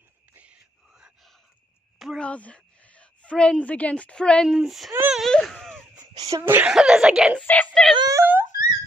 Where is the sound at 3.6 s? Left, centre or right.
Centre.